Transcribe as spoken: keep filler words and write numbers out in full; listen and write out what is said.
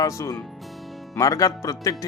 असून मार्गात प्रत्येक.